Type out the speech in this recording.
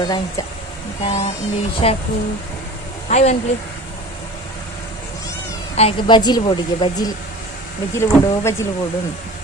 ಅಂಚ. ಇಂದು ವಿಶಾಖು hi one plea. ಆಯ್ಕೆ ಬಜಿಲ್ ಬೋಡಿಗೆ, ಬಜಿಲ್ ಬಜಿಲ್ ಬೋಡು, ಬಜಿಲ್ ಬೋಡು.